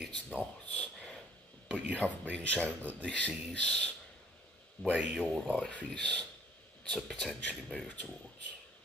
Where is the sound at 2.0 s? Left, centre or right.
Left.